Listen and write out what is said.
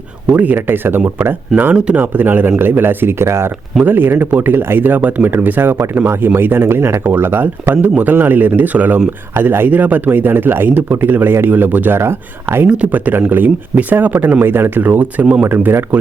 ஒரு இரட்டை சதம் உட்பட 444 ரன்களை விளாசியிருக்கிறார். முதல் 2 போட்டிகள் ஹைதராபாத் மற்றும் விசாகப்பட்டினம் ஆகிய மைதானங்களில் நடக்க உள்ளதால் பந்து முதல் நாளிலிருந்தே சுழலும். அதில் ஹைதராபாத் மைதானத்தில் 5 போட்டிகள் விளையாடியுள்ள புஜாரா 510 ரன்களையும், விசாகப்பட்டினம் மைதானத்தில் ரோஹித் சர்மா மற்றும் விராட் கோலி